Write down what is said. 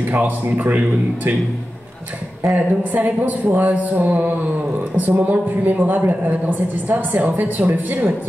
Cast and crew and team. Donc sa réponse pour son moment le plus mémorable dans cette histoire, c'est en fait sur le film qui